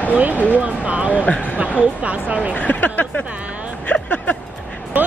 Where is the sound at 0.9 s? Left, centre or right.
Right.